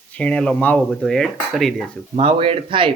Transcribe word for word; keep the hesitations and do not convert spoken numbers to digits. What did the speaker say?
છીણેલો માવો બધો એડ કરી દઈશું. માવો એડ થાય.